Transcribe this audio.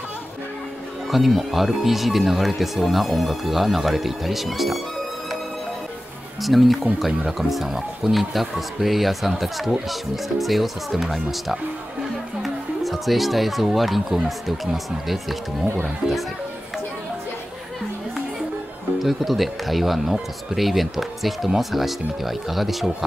他にも RPG で流れてそうな音楽が流れていたりしました。ちなみに今回村上さんはここにいたコスプレイヤーさんたちと一緒に撮影をさせてもらいました。撮影した映像はリンクを載せておきますので、ぜひともご覧ください。ということで、台湾のコスプレイベント、ぜひとも探してみてはいかがでしょうか。